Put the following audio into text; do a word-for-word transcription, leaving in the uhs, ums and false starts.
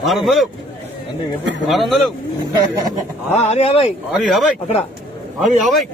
ఆరు వందలు, ఆరు వందలు. ఆరు యాభై. ఆరు యాభై. అక్కడ. ఆరు యాభై.